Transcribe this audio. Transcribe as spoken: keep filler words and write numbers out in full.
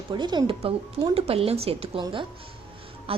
பொடி, ரெண்டு பூண்டு பல்லும் சேர்த்துக்கோங்க.